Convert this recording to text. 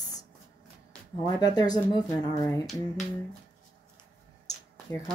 Oh, I bet there's a movement, all right. Mm-hmm. Here comes.